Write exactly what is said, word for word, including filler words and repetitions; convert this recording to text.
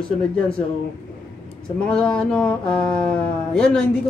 Susunod yan. So, sa mga ano, ah, yan na, hindi ko